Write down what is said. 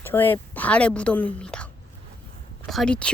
저의 발의 무덤입니다. 발이 튀.